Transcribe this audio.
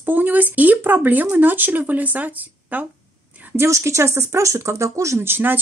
Исполнилось, и проблемы начали вылезать. Да? Девушки часто спрашивают, когда кожа начинает